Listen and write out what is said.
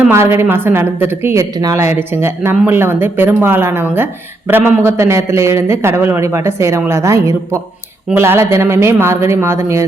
மார்கழி மாதம் நடந்துருக்கு 8 நாள் ஆயிடுச்சுங்க. நம்மளில் வந்து பெரும்பாலானவங்க பிரம்ம முகூர்த்த நேரத்தில் எழுந்து கடவுள் வழிபாட்டை செய்கிறவங்களா தான் இருப்போம். உங்களால் தினமுமே மார்கழி மாதம்.